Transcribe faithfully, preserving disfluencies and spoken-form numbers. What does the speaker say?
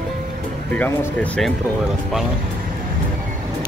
Digamos que centro de Las Palmas.